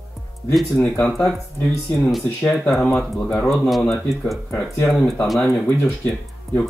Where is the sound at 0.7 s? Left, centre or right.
Left.